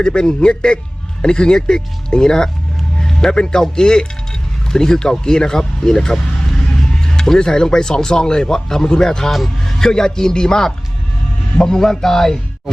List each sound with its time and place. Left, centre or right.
0.0 s a man's voice: left
7.2 s speech: centre
9.3 s a man's voice: centre
9.8 s speech: centre